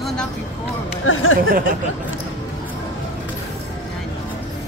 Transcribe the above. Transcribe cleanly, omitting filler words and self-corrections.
No, not before. But I know.